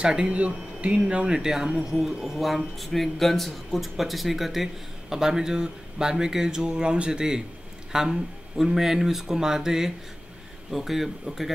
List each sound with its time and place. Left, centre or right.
0.0 s speech: right; by 11.5 s centre